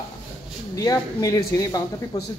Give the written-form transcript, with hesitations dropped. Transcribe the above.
Dia milih di sini, Bang, tapi posisi.